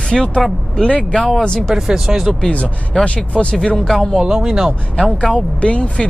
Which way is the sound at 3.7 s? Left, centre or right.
Centre.